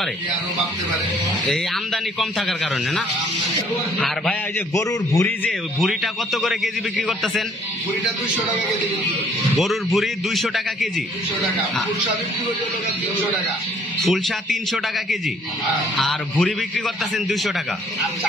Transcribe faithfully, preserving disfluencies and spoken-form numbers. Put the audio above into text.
পারে। আরো বাড়তে পারে। এই আমদানি কম থাকার কারণে না? আর ভাই, এই যে গরুর ভুঁড়ি, যে ভুঁড়িটা কত করে কেজি বিক্রি করতেছেন? ভুঁড়িটা দুইশো টাকা কেজি। গরুর ভুঁড়ি দুইশো টাকা কেজি। দুইশো টাকা। ফুলসা বিক্রি করি হলো তিনশো টাকা। ফুলসা তিনশো টাকা কেজি, আর ভুঁড়ি বিক্রি করতেছেন দুইশো টাকা।